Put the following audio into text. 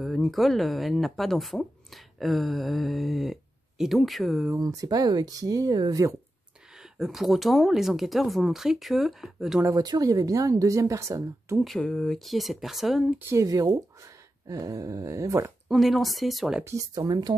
Nicole, elle n'a pas d'enfant, et donc on ne sait pas qui est Véro. Pour autant, les enquêteurs vont montrer que dans la voiture, il y avait bien une deuxième personne. Donc, qui est cette personne? Qui est Véro? Voilà. On est lancé sur la piste en même temps.